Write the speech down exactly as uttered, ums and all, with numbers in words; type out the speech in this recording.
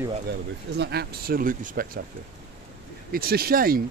Out there, Labuche. Isn't that absolutely spectacular? It's a shame.